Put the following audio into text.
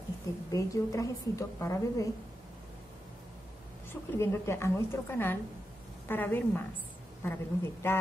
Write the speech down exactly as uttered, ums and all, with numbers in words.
Este bello trajecito para bebé, suscribiéndote a nuestro canal para ver más, para ver los detalles.